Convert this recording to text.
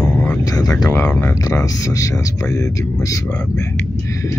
Вот это главная трасса. Сейчас поедем мы с вами.